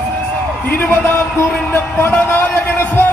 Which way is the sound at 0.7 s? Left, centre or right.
Left.